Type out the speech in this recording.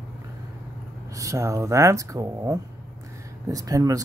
So that's cool. This pen was